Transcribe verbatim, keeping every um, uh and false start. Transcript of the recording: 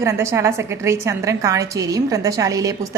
ഗ്രന്ഥശാല സെക്രട്ടറി ചന്ദ്രൻ കാണിച്ചേരിയും ഗ്രന്ഥശാലയിലെ പുസ്തക.